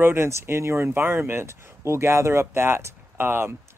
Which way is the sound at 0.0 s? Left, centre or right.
Right.